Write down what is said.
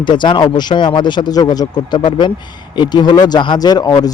নিতে চান অবশ্যই আমাদের সাথে যোগাযোগ করতে পারবেন। এটি হলো জাহাজের।